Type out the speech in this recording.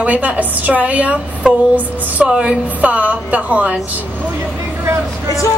However, Australia falls so far behind.